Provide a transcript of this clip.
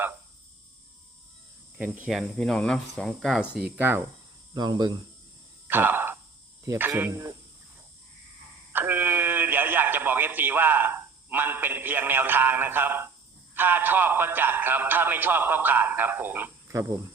แขนแขนพี่น้องเนาะ2949ลองเบิง ครับ เทียบชน คือเดี๋ยวอยากจะบอก FC ว่ามันเป็นเพียงแนวทางนะครับ ถ้าชอบก็จัดครับ ถ้าไม่ชอบก็ผ่านครับผม ครับผม